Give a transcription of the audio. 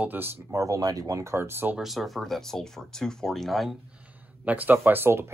Sold this Marvel 91 card Silver Surfer that sold for $249. Next up, I sold a